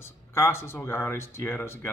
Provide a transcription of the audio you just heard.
Casas, hogares, tierras,